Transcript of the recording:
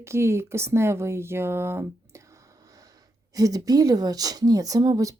Такий кисневий відбілювач. Ні, це, мабуть,